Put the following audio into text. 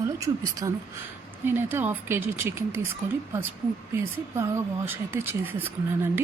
చూపిస్తాను. నేనైతే half KG chicken తీసుకొని పసుపు ఉప్పు వేసి బాగా వాష్ అయితే చేసేసుకున్నానండి.